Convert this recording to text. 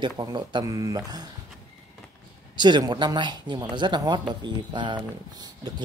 Được khoảng độ tầm chưa được một năm nay, nhưng mà nó rất là hot bởi vì được.